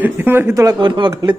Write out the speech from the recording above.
Yung ito lang ko na magalit.